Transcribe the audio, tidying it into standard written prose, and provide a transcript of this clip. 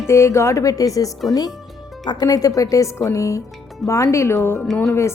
అయితే ఘాటు పెట్టేసేసుకొని పక్కనైతే పెట్టేసుకొని బాండీలో నూనె.